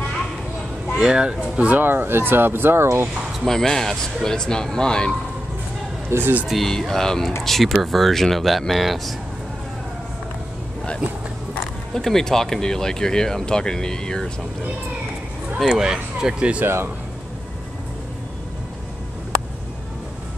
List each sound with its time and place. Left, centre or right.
0.9 s speech: centre
1.7 s speech: right
3.4 s speech: centre
6.0 s speech: right
6.4 s speech: centre
11.9 s speech: centre
15.6 s speech: centre
16.6 s speech: right